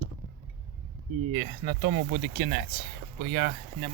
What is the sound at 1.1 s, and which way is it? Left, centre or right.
Speech, right.